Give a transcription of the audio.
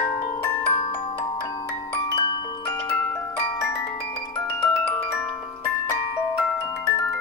(no speech)